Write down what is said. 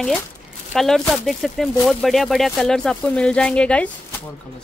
Colours आप देख सकते हैं, बहुत बढ़िया बढ़िया कलर्स आपको मिल जाएंगे गाइस।